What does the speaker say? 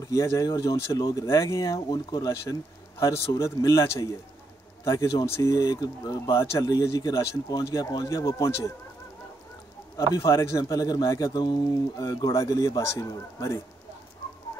किया जाए और जो उनसे लोग रह गए हैं उनको राशन हर सूरत मिलना चाहिए, ताकि जो उनसे एक बात चल रही है जी कि राशन पहुंच गया पहुंच गया, वो पहुंचे। अभी फॉर एग्जांपल अगर मैं कहता हूँ घोड़ा गली अब्बासी मोड़ मरी।